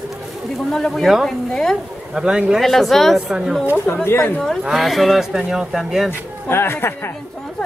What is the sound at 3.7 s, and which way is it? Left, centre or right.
Speech, left.